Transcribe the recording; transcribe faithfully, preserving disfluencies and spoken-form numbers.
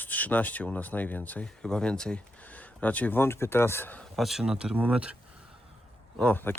trzynaście u nas najwięcej, chyba więcej. Raczej wątpię, teraz patrzę na termometr. O, taki.